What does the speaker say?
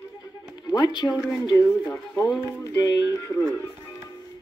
What children do the whole day through.